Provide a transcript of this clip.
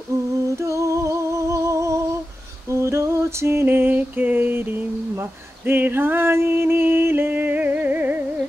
Udo, udo Chineke dị mma dịrị anyị niile.